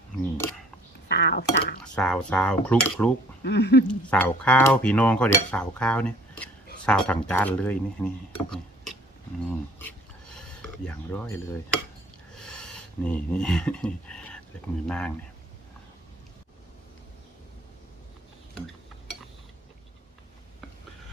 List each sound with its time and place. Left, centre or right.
1.0 s speech: left
1.8 s cutlery: centre
3.4 s speech: left
3.8 s cutlery: centre
9.5 s speech: centre
12.3 s a sound: centre
14.8 s cutlery: centre